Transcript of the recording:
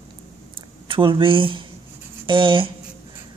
It will be A.